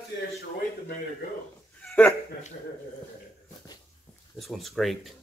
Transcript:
The extra weight that made her go. This one's scraped.